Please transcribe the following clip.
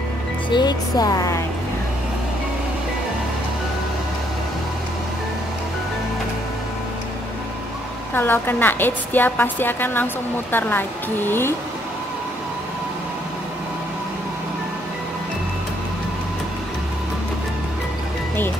Zigzag. Kalau kena edge dia pasti akan langsung muter lagi. Nih.